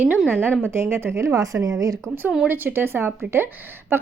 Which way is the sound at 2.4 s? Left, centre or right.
Right.